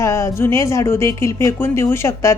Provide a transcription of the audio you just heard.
जुने झाडू देखील फेकून देऊ शकता.